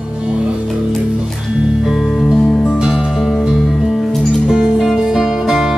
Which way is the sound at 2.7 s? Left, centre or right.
Right.